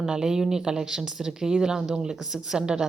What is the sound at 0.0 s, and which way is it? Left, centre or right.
A woman's voice, centre.